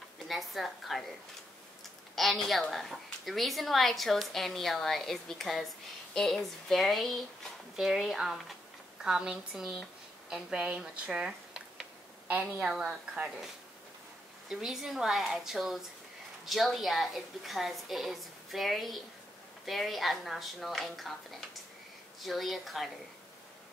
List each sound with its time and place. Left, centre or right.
0.3 s a woman's voice: centre
2.4 s a woman's voice: centre
14.5 s a woman's voice: centre